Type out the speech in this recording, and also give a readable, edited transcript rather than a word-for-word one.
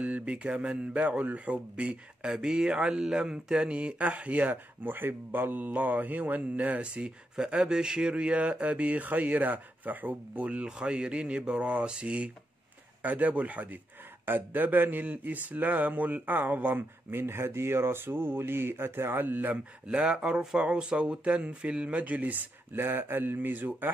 قلبك منبع الحب. أبي علمتني أحيا محب الله والناس، فأبشر يا أبي خيرا فحب الخير نبراسي. أدب الحديث. أدبني الإسلام الأعظم، من هدي رسولي أتعلم، لا أرفع صوتا في المجلس، لا ألمز.